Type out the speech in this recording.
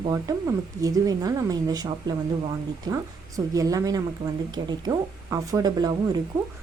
Bottom நமக்கு எது வேணாலும் நம்ம இந்த ஷாப்பில் வந்து வாங்கிக்கலாம். ஸோ எல்லாமே நமக்கு வந்து கிடைக்கும், அஃபோர்டபுளாகவும் இருக்கும்.